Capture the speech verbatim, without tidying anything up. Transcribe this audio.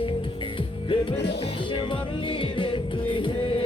প্রেমের বিষে মারলি রে তুই হে।